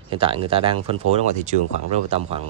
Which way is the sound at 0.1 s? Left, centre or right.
Centre.